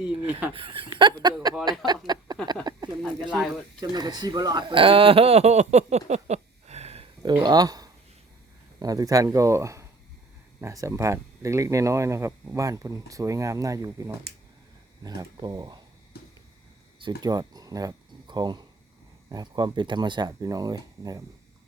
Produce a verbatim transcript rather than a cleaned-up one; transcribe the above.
สี่เมียคนเดียวก็พอแล้ว อันตรายหมด เชื่อมกับชีบลอด เออ เออเอา นะทุกท่านก็ นะสัมผัสเล็กๆน้อยๆนะครับ บ้านเพิ่นสวยงามน่าอยู่พี่น้อง นะครับ ก็ สุดยอดนะครับของ นะครับความเป็นธรรมชาติพี่น้องเลยนะครับ